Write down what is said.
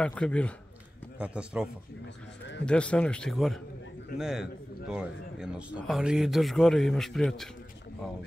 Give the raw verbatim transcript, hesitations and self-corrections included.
Kako je bilo? Katastrofa. Gde stanuješ ti gore? Ne, dole, jedno sto. Ali i drž gore, imaš prijatelj. A.